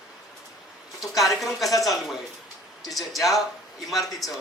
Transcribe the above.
तो कार्यक्रम कसा चालू आहे, ज्या इमारतीचं.